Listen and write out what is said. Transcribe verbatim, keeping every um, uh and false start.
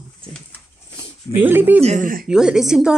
如果呢邊唔，如果你簽多。